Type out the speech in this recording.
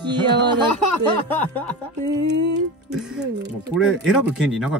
気合わなくて。すごいね。もうこれ選ぶ権利なか。